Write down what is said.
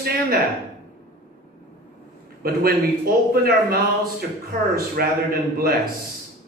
That. But when we open our mouths to curse rather than bless,